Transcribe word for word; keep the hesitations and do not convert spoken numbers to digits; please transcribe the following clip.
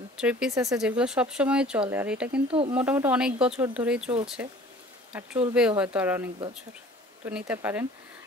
Three piece আছে যেগুলো সবসময় চলে, আর এটা কিন্তু মোটামুটি অনেক বছর ধরেই চলছে আর চলবেও হয়তো আর অনেক বছর, তো নিতে পারেন।